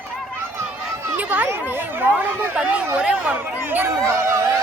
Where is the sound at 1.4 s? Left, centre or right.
Right.